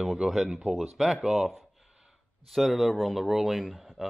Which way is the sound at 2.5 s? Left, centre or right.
Centre.